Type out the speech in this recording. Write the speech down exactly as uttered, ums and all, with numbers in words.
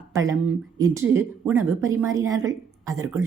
அப்பளம் என்று உணவு பரிமாறினார்கள். அதற்குள்.